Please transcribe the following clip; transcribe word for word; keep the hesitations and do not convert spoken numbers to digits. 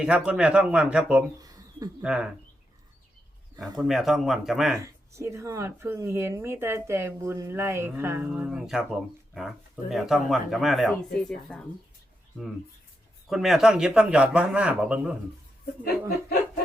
ครับคุณแม่ท่องม่วนครับผม อ่า อ่า คุณแม่ท่องม่วนก็มา คิดฮอดเพิ่งเห็นมีแต่ใจบุญไล่ค่ะ อืมครับผมอ่าคุณแม่ท่องม่วนก็มาแล้ว สี่เจ็ดสาม อืม คุณแม่ท่องหยิบท่องหยอดบ้านมาบ่เบิ่งดู บ่